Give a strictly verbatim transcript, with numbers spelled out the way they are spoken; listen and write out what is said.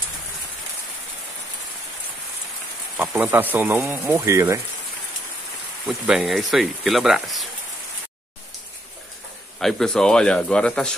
Pra plantação não morrer, né? Muito bem, é isso aí. Aquele abraço. Aí, pessoal, olha, agora tá